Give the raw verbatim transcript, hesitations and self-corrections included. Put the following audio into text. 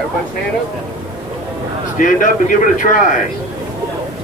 Everybody stand up. Stand up and give it a try.